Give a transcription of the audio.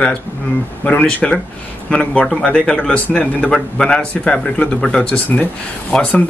Maroonish colour. మనకు bottom అదే colour లో వస్తుంది. అండ్ దీంతో పాటు బనారసి ఫ్యాబ్రిక్ లో దుపట్టా వచ్చేస్తుంది. ఆసమ్.